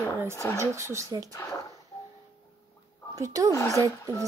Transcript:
7 jours sur 7. Plutôt, vous